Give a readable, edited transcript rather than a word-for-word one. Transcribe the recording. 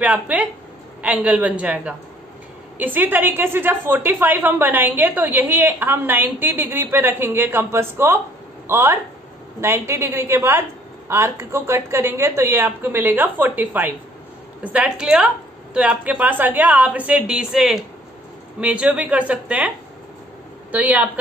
आपके एंगल बन जाएगा। इसी तरीके से जब 45 हम बनाएंगे तो यही हम 90 डिग्री पे रखेंगे कंपास को और 90 डिग्री के बाद आर्क को कट करेंगे तो ये आपको मिलेगा 45। Is that clear? तो आपके पास आ गया। आप इसे डी से मेजर भी कर सकते हैं। तो ये आपका।